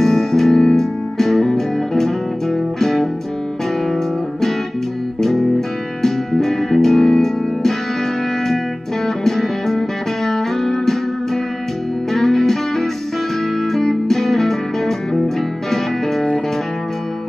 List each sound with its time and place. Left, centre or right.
0.0 s music: centre
5.2 s music: centre
9.0 s music: centre
12.1 s music: centre